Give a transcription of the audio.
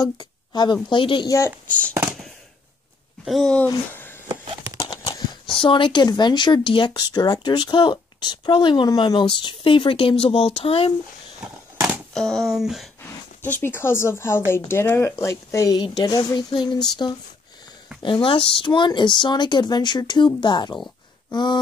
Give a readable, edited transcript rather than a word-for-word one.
Haven't played it yet. Sonic Adventure DX Director's Cut. Probably one of my most favorite games of all time. Just because of how they did it, like, they did everything and stuff. And last one is Sonic Adventure 2 Battle.